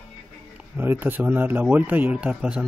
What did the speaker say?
Ahorita se van a dar la vuelta y ahorita pasan.